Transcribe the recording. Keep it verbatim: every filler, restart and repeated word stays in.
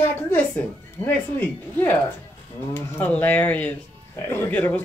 I can listen next week. Yeah. Mm-hmm. Hilarious. Hey, Go get her was.